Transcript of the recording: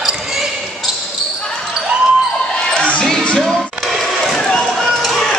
Z Jones.